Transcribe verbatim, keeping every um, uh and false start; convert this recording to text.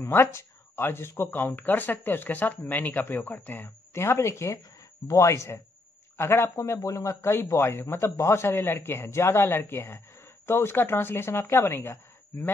Much, और जिसको count कर सकते हैं उसके साथ मैनी का प्रयोग करते हैं। तो यहाँ पे देखिए बॉयज है, अगर आपको मैं बोलूँगा कई बॉयज मतलब बहुत सारे लड़के हैं, ज़्यादा लड़के हैं, तो उसका ट्रांसलेशन आप क्या बनेगा?